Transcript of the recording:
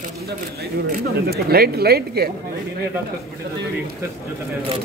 ಲೈಟ್ಗೆ.